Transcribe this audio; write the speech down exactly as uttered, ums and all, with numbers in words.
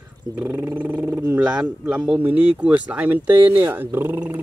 ឡាន Lamborghini គួរឲ្យស្ដាយមែនទេនេះ។